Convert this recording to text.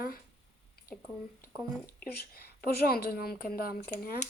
Taką już porządną kędankę, nie?